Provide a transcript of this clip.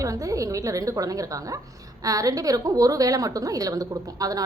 வந்து எங்கள் வீட்டில் 2 குழந்தைங்க இருக்காங்க. 2 பேருக்கும் ஒரு வேளை மட்டும்தான் இதில் வந்து கொடுப்போம். அதனால்.